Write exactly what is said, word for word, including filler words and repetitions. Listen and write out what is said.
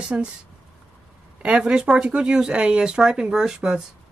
And for this part you could use a, a striping brush, but